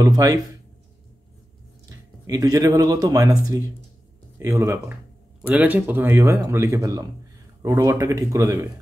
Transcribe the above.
Value 5 into জেডের value কত? -3। এই হলো ব্যাপার, বোঝা গেছে? প্রথমে এইভাবে আমরা লিখে ফেললাম, রুট ওভারটাকে ঠিক করে দেবে।